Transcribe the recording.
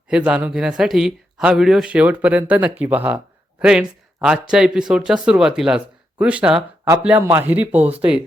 हे जाणून घेण्यासाठी हा व्हिडिओ शेवटपर्यंत नक्की पहा. फ्रेंड्स, आजच्या एपिसोडच्या सुरुवातीलाच कृष्णा आपल्या माहेरी पोहोचते.